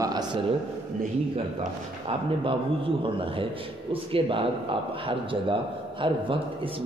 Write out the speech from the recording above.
असर नहीं करता। आपने बावुज़ू होना है, उसके बाद आप हर जगह हर वक्त इस।